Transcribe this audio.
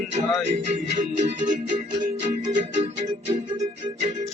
নয় কি?